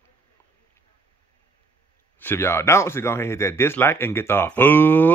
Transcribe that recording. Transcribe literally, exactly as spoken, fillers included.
So if y'all don't, so go ahead and hit that dislike and get the fuck.